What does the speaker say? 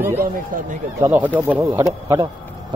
काम एक साथ नहीं करता। चलो हटो, बोलो हटो हटो।